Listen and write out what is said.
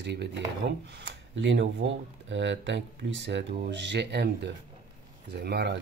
التجربة ديالهم. Lenovo ThinkPlus هادو GM2، زعما راه.